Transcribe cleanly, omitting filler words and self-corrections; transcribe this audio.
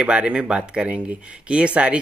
बारे में बात करेंगे कि ये सारी।